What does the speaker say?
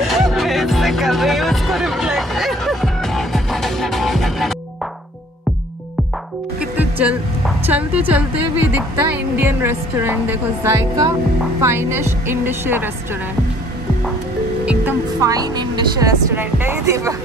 मैं इससे कर रही हूँ उसको रिफ्लेक्ट। कितने चलते चलते भी दिखता है इंडियन रेस्टोरेंट। देखो जायका फाइनेस्ट इंडिश रेस्टोरेंट, एकदम fine Indish restaurant है ये दीपक।